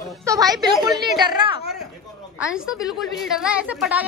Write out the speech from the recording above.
तो भाई बिल्कुल नहीं डर रहा अंश, तो बिल्कुल भी नहीं डर रहा ऐसे पटाखे।